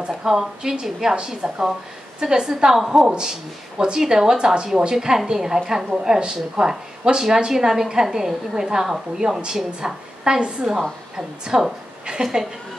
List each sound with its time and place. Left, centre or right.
0.2 s a woman's voice: centre
9.7 s a woman's voice: centre